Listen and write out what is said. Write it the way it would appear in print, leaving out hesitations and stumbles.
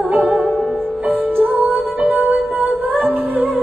Don't wanna know another kiss.